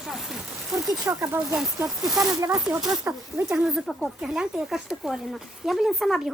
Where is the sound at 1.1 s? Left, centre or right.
Right.